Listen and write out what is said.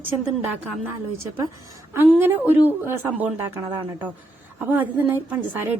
എന്തുണ്ടാക്കാം എന്ന് ആലോചിച്ചപ്പോൾ അങ്ങനെ ഒരു സംഭവം ഉണ്ടാക്കണതാണ് കേട്ടോ. അപ്പോൾ ആദ്യം തന്നെ പഞ്ചസാര.